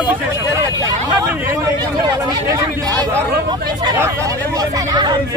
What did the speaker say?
మేము ఏం చేయకుండా వాళ్ళని స్టేషన్ తీసుకున్నారు.